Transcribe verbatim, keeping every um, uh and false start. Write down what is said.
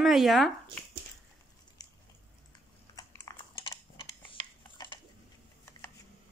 Maya.